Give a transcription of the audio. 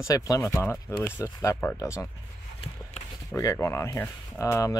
Say Plymouth on it, at least if that part doesn't. What do we got going on here?